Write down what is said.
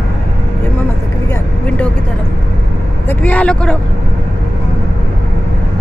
ये मम्मा ज़करिया विंडो की तरफ। ज़करिया हेलो करो।